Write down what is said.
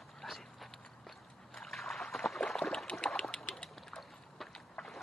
That's it.